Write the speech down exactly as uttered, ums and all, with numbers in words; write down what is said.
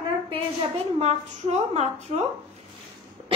আপনারা পেয়ে যাবেন মাত্র মাত্র।